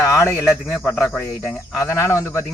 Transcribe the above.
ஆளு எல்லாத்துக்குமே பற்றாக்குறை ஆகிட்டாங்க. அதனால் வந்து.